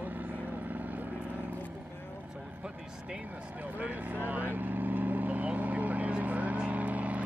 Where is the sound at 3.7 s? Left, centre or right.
Right.